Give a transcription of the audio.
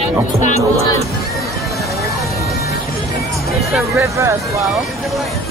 It's a river as well.